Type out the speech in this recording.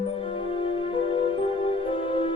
(no speech)